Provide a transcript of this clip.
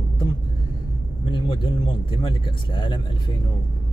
من المدن المنظمة لكأس العالم.